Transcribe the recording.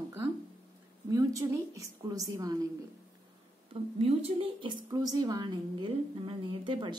നോക്കാം. Mutually exclusive ആണെങ്കിൽ, അപ്പം മ്യൂച്വലി എക്സ്ക്ലൂസീവ് ആണെങ്കിൽ നമ്മൾ നേരത്തെ പഠിച്ച